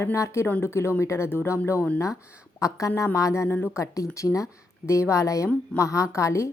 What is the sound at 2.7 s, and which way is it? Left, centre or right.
Speech, left.